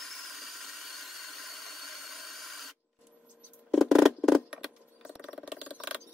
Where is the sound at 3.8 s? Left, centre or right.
Centre.